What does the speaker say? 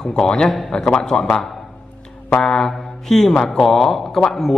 Không có nhé. Đấy, các bạn chọn vào. Và khi mà có các bạn muốn.